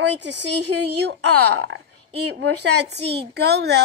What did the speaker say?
Wait to see who you are. We're sad to see you go, though.